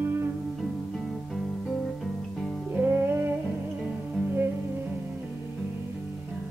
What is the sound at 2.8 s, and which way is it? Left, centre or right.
Music, right.